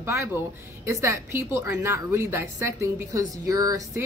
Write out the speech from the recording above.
Bible. It's that people are not really dissecting because you're